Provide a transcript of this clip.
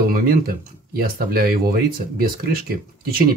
Момента я оставляю его вариться без крышки в течение